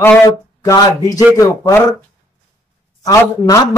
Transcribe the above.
और डीजे के ऊपर आप नात।